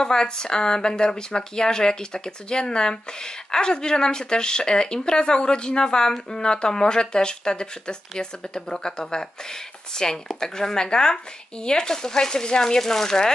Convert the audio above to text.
Będę robić makijaże jakieś takie codzienne, a że zbliża nam się też impreza urodzinowa, no to może też wtedy przetestuję sobie te brokatowe cienie. Także mega. I jeszcze, słuchajcie, wzięłam jedną rzecz.